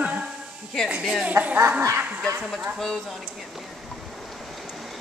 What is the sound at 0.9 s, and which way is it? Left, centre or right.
Speech, right.